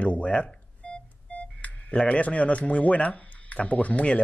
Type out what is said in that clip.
Luer. La calidad de sonido no es muy buena, tampoco es muy elevada.